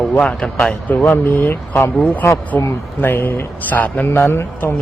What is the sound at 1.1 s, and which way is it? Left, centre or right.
Speech, left.